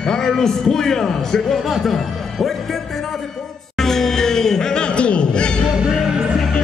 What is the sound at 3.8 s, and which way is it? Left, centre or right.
Music, centre.